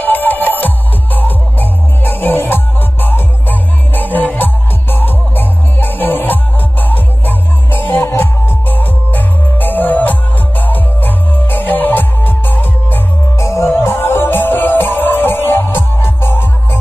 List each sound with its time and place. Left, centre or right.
0.0 s music: left
13.4 s music: left
13.7 s music: left